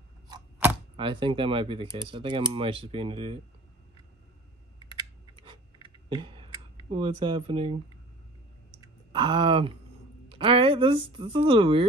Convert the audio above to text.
I think that might be the case. I think I might just be an idiot. What's happening? Alright, that's a little weird.